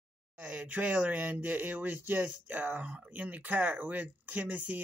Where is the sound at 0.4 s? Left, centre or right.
Right.